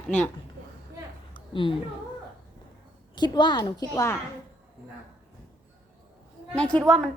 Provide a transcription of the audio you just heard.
เนี่ย คิดว่าหนูคิดว่า แม่คิดว่ามัน